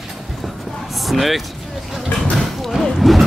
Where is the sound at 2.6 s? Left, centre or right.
Centre.